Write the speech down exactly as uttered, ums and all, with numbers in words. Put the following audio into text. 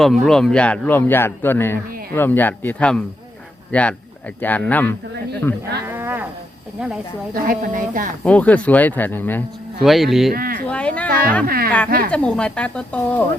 ร่วมร่วมญาติร่วมญาติตัวนี้ร่วมญาติที่ถ้ำ ญาติอาจารย์นำ เป็นยังไงสวย หลายปานใดจ้า โอ้คือสวยแท้นี่ไหมสวยอีหลี สวยหน้า ปากนิดจมูกหน่อยตาโตโต